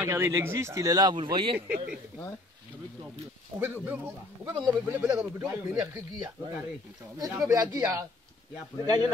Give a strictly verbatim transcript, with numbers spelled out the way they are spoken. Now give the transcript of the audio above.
Regardez, il existe, il est là, vous le voyez.